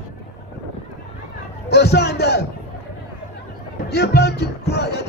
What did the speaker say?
Osiandɛ nyimpa nntum kor a yɛdze.